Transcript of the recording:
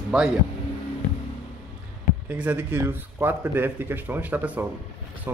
Bahia. Quem quiser adquirir os 4 PDF de questões, tá, pessoal? São